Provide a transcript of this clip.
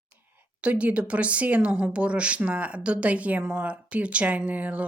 Тоді до просіяного борошна додаємо пів чайної ложки.